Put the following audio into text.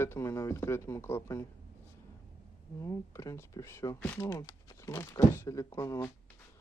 І на відкритому клапані. Ну, в принципі, все. Ну, смазка силиконова.